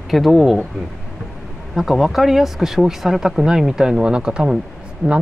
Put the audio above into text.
けど、なんか分かりやすく消費されたくないみたいのは、なんか多分なん。